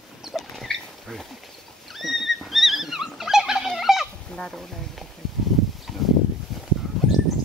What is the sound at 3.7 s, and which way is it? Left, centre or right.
Fowl, centre.